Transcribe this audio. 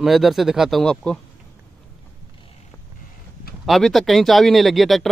मैं इधर से दिखाता हूँ आपको। अभी तक कहीं चाबी नहीं लगी है ट्रैक्टर।